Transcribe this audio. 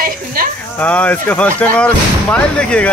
हाँ, इसका first time. और स्माइल देखिएगा।